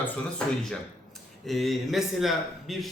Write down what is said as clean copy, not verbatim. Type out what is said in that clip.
Sonra söyleyeceğim. Mesela bir